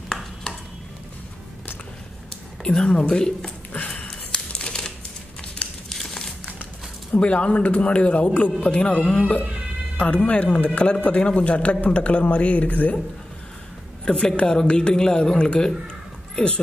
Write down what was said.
இதுதான் mobile. Mobile on பண்ணுறதுக்கு முன்னாடி இதோட அவுட்லுக் பார்த்தீங்கன்னா ரொம்ப அருமையாக இருக்கும். அந்த கலர் பார்த்தீங்கன்னா கொஞ்சம் அட்ராக்ட் பண்ணுற கலர் மாதிரியே இருக்குது. ரிஃப்ளெக்ட் ஆகும், கில்ட்ரிங்கில் ஆகுது உங்களுக்கு.